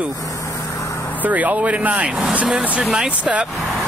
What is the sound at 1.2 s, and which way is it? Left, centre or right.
Speech, centre.